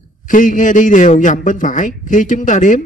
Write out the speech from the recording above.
Khi ghe đi đều dòng bên phải, khi chúng ta đếm.